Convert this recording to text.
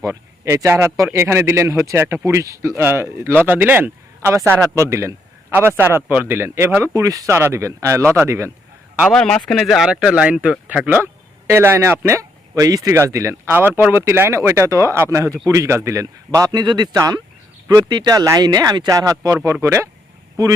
পর এই 4 হাত পর এখানে দিলেন হচ্ছে একটা পুরুষ লতা দিলেন, আবার 4 হাত পর দিলেন, আবার 4 হাত পর দিলেন, এভাবে পুরুষ চারা দিবেন, লতা দিবেন। আবার মাঝখানে যে আরেকটা লাইন তো থাকলো, এই লাইনে আপনি ওই স্ত্রী গাছ দিলেন, আবার পরবর্তী লাইনে ওইটা তো আপনার হচ্ছে পুরুষ গাছ দিলেন। বা আপনি যদি চান প্রতিটা লাইনে আমি 4 হাত পর পর করে পুরুষ।